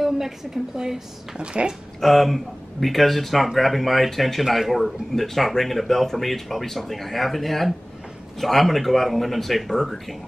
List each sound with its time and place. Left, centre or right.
0.7 s speech: centre
1.4 s speech: right
2.0 s speech: centre